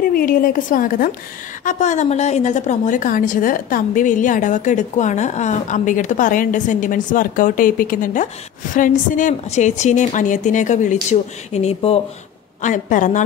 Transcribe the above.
ഒരു വീഡിയോയിലേക്ക് സ്വാഗതം. അപ്പോൾ നമ്മൾ ഇന്നലത്തെ പ്രൊമോയിൽ കാണിച്ചത് തമ്പി വലിയ അടവൊക്കെ എടുക്കുവാണ്. അംബികടുത്ത് പറയുന്നുണ്ട്, സെൻറ്റിമെൻറ്റ്സ് വർക്കൗട്ട് ചെയ്യിപ്പിക്കുന്നുണ്ട്. ഫ്രണ്ട്സിനെയും ചേച്ചീനെയും അനിയത്തിനെയൊക്കെ വിളിച്ചു. ഇനിയിപ്പോൾ പിറന്നാൾ.